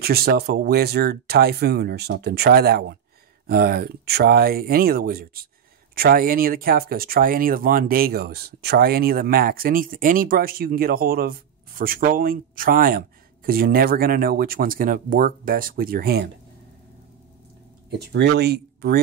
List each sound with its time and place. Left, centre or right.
0.0 s speech: right
17.8 s speech: right